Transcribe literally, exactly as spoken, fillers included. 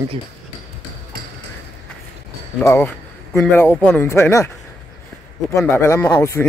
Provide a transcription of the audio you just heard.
Thank you. ल अब कुन बेला ओपन हुन्छ होइन, ओपन भएको बेला म आउँछु।